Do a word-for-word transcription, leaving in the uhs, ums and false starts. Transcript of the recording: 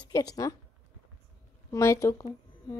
Bezpieczna. My tu.